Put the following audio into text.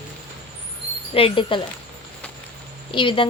Red colour. ఈ విధంగా.